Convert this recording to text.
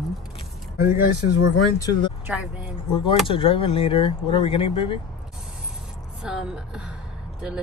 Hey guys, since we're going to the drive-in. We're going to drive-in later. What are we getting, baby? Some delicious.